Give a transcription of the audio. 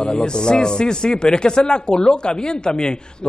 Sí, pero es que se la coloca bien también.